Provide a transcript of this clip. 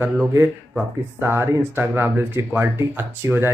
कर लोगे तो आपकी सारी इंस्टाग्राम रील्स की क्वालिटी अच्छी हो जाएगी।